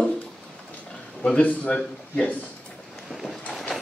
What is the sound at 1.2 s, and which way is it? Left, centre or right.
A man's voice, left.